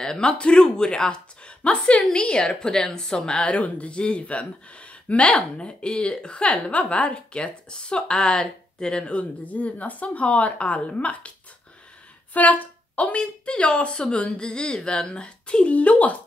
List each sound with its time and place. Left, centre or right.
0.0 s a woman's voice: centre
3.4 s a woman's voice: left
5.3 s a woman's voice: left
9.4 s a woman's voice: left
12.4 s speech: left
13.2 s a woman's voice: left